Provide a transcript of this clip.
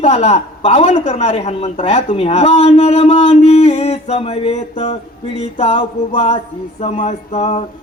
पावन करणारे हनुमंतराया तुम्ही आहात. वानर मांदी समवेत पीडिता उपवासी समस्त.